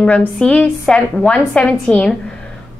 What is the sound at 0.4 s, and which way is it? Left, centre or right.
A woman's voice, centre.